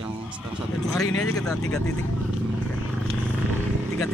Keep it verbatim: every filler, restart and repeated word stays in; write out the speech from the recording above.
Yang sedang saat ini. Untuk hari ini aja kita tiga titik. Tiga titik.